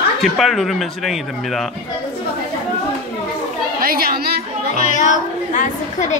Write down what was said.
깃발 누르면 실행이 됩니다. 나 이제 안 해. 마스크를.